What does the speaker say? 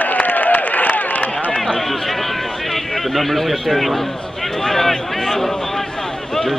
The numbers get torn. The jersey.